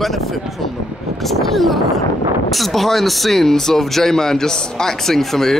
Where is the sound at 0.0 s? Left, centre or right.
Centre.